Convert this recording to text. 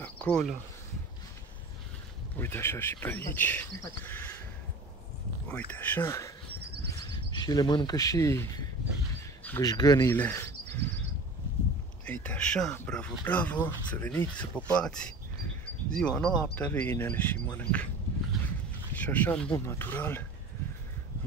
Acolo. Uite așa și pe aici. Uite așa. Și le mănâncă și gâșgăniile. Uite așa, bravo, bravo, să veniți, să pupați. Ziua, noaptea vin ele și mănâncă. Și așa, în mod natural.